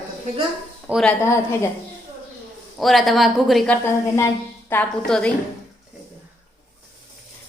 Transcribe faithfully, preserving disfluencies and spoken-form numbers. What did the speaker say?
ઓરા તો હા થઈ જાય. ઓરા તો માં ઘૂઘરી કરતા હતા ના તાપ ઉતો તઈ.